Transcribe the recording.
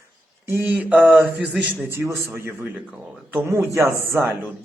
І фізичне тіло своє вилікували. Тому я за людей.